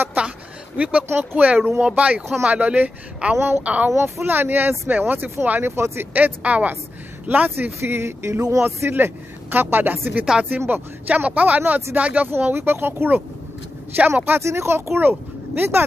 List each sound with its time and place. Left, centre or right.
0.0 s a sound: centre
0.7 s speech: centre
1.0 s speech: right
3.9 s speech: right
14.4 s speech: right